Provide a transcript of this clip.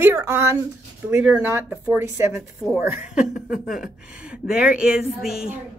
We are on, believe it or not, the 47th floor. There is the